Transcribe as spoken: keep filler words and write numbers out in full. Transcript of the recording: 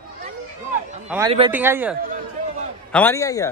हमारी बैटिंग आई है, हमारी आई है।